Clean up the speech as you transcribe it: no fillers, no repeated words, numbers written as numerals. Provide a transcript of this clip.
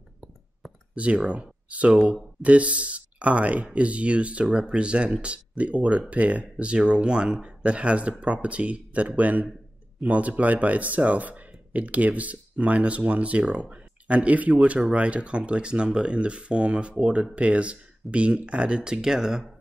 0. So this I is used to represent the ordered pair 0, 1 that has the property that when multiplied by itself, it gives minus 1, 0. And if you were to write a complex number in the form of ordered pairs being added together,